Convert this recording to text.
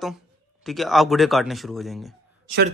हूँ, ठीक है, आप गुडे काटने शुरू हो जाएंगे। शर्त।